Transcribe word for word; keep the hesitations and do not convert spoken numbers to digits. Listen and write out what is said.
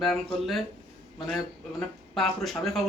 ব্যায়াম করলে মানে মানে পা পুরো স্বাভাবিক।